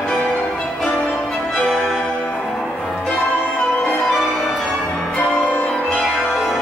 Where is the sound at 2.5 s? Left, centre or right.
Centre.